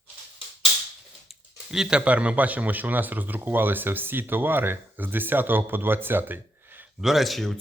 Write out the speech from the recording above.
І тепер ми бачимо, що у нас роздрукувалися всі товари з 10 по 20. До речі, у